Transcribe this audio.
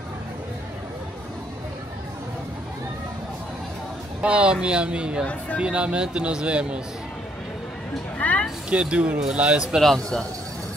Oh, mi amiga, finalmente nos vemos. Qué duro la esperanza.